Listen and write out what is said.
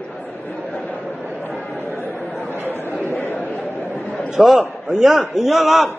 6, અહીંયા લાખ.